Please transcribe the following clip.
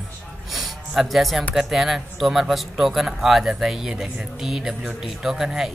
अब जैसे हम करते हैं ना तो हमारे पास टोकन आ जाता है। ये देख सकते हैं TWT token है।